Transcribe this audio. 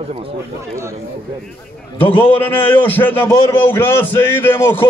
Dogovorena je još jedna borba u Grace, idemo kod